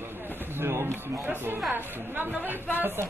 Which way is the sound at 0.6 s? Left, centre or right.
Right.